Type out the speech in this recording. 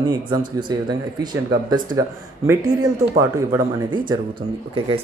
ఎగ్జామ్స్కి యూస్ అయ్యే విధంగా ఎఫిషియెంట్గా బెస్ట్గా మెటీరియల్తో పాటు ఇవ్వడం అనేది జరుగుతుంది. Okay guys.